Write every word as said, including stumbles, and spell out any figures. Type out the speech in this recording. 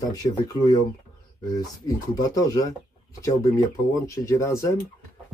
Tam się wyklują w inkubatorze. Chciałbym je połączyć razem.